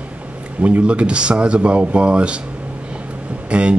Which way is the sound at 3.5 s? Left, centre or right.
Right.